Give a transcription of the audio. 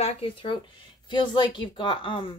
Back of your throat feels like you've got